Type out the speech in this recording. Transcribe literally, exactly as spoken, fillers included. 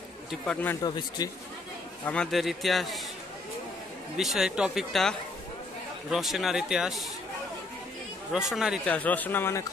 Department of history. আমাদের ইতিহাস বিষয় টপিকটা রসনার ইতিহাস। রসনার ইতিহাস, রসনা মানে।